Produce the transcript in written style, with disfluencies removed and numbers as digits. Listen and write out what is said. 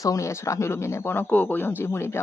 ဆုံးနေရဆိုတာမျိုးလို့မြင်တယ်ပေါ့နော်ကိုယ့်ကိုယ်ကိုယုံကြည်မှုတွေပျောက်။